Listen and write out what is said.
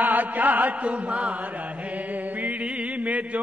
क्या तुम्हारा है। पीढ़ी में जो।